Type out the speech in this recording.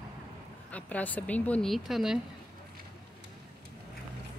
A praça é bem bonita, né?